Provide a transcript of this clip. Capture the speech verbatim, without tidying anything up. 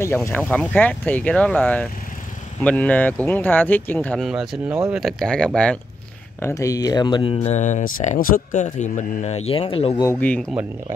Dòng sản phẩm khác thì cái đó là mình cũng tha thiết chân thành và xin nói với tất cả các bạn. Thì mình sản xuất thì mình dán cái logo riêng của mình.